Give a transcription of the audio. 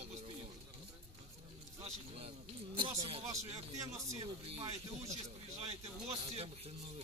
Значить, просимо вашої активності, приймаєте участь, приїжджаєте в гості.